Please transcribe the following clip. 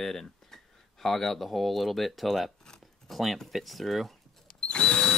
And hog out the hole a little bit till that clamp fits through.